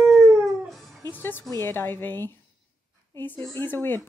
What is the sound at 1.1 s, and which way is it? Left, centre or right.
Music, left.